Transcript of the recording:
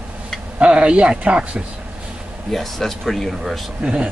Yeah, taxes. Yes, that's pretty universal.